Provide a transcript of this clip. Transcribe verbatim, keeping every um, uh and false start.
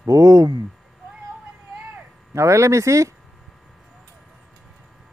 Boom. A ver, let me see.